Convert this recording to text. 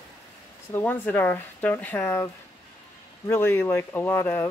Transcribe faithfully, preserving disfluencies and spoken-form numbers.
So the ones that are don't have really like a lot of.